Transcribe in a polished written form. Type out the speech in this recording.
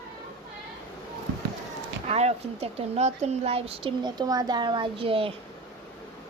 আরও কিন্তু একটা নতুন লাইভ স্ট্রিম নিয়ে তোমাদের মাঝে।